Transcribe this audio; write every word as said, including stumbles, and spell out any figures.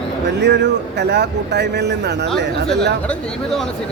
വലിയൊരു കലാ കൂട്ടായ്മയിൽ നിന്നാണ് അല്ലേ? അതെല്ലാം ഞങ്ങളുടെ ജീവിതമാണ്.